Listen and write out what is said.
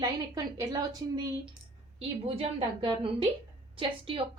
Line ఎలా వచ్చింది? ఈ భుజం దగ్గర నుండి చెస్ట్ యొక్క